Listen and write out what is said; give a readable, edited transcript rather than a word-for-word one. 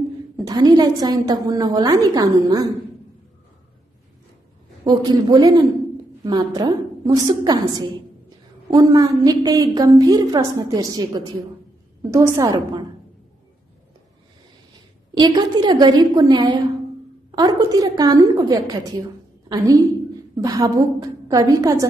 धनीलाई चैन त हुन्न होला नि कानूनमा। वकिल बोलेनन्, मात्र मुसुक्क हाँसे। उनमा निकै गम्भीर प्रश्न तेर्सिएको थियो, दोषारोपण। एकातिर गरिबको न्याय, अर्कोतिर कानूनको व्याख्या थियो। अनि भावुक कविका।